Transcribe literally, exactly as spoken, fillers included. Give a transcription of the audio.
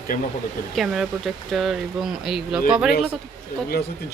Camera protector. Camera protector এবং এইগুলো cover, এগুলো কত? এগুলো আছে।